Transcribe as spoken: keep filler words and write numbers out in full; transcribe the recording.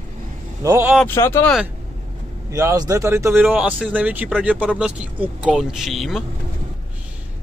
No a přátelé, já zde tady to video asi s největší pravděpodobností ukončím.